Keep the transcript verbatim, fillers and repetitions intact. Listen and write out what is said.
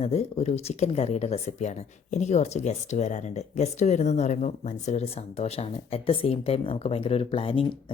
ഒരു ചിക്കൻ കറിയുടെ റെസിപ്പിയാണ്. എനിക്ക് കുറച്ച് ഗസ്റ്റ് വരാനുണ്ട്. ഗസ്റ്റ് വരുന്നതെന്ന് പറയുമ്പോൾ മനസ്സിലൊരു സന്തോഷമാണ്. At the same time നമുക്ക് ഭയങ്കര ഒരു പ്ലാനിങ്.